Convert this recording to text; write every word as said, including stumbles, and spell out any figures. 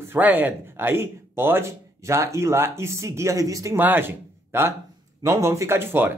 Thread, aí pode já ir lá e seguir a revista Imagem, tá? Não vamos ficar de fora.